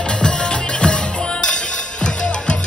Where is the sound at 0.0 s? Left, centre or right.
Left.